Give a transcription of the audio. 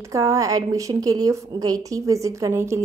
का एडमिशन के लिए गई थी विज़िट करने के लिए।